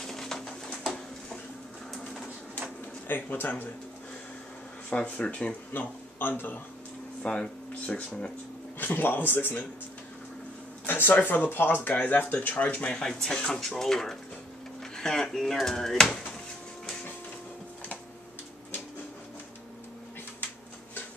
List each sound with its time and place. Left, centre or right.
0.0 s a sound: centre
3.1 s speech: left
4.8 s speech: left
5.7 s speech: left
7.2 s speech: left
8.7 s speech: left
10.9 s speech: left
12.4 s speech: left
12.9 s speech: centre